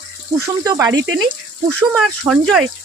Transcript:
কুসুম তো বাড়িতে নেই, কুসুম আর সঞ্জয়।